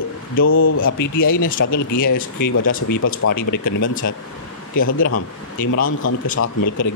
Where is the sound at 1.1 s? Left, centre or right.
Left.